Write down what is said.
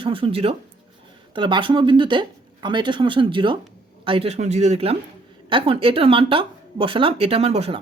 সমান 0। তাহলে ভারসাম্য বিন্দুতে আমরা এটা সমান 0 আর এটা সমান 0 দেখলাম। এখন এটার মানটা বসালাম, এটার মান বসালাম।